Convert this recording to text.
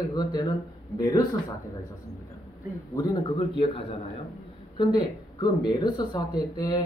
그때는 메르스 사태가 있었습니다. 네. 우리는 그걸 기억하잖아요. 근데 그 메르스 사태 때.